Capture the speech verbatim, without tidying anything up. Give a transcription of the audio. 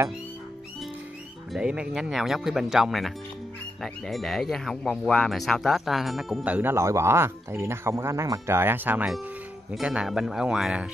Mình để ý mấy cái nhánh nhau nhóc phía bên trong này nè. Đấy, để để chứ không bông hoa mà sau Tết á, nó cũng tự nó loại bỏ, tại vì nó không có nắng mặt trời á. Sau này những cái nào bên ở ngoài nè.